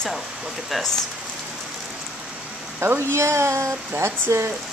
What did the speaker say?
So, look at this. Oh yeah, that's it.